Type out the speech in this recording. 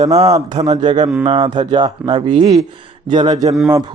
Janardhana Jagannath Jahnavi జలజన్మ.